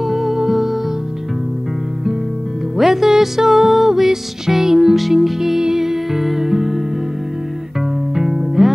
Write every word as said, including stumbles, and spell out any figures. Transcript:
The weather's always changing here.